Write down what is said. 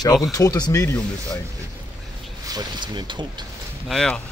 Der auch ein totes Medium ist eigentlich. Heute geht's um den Tod. Naja.